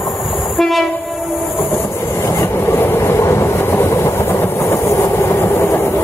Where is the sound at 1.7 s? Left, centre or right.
Left.